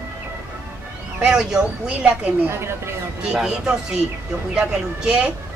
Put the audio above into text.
Pero yo fui la que me... La que lo crió. Chiquito, sí. Yo fui la que luché.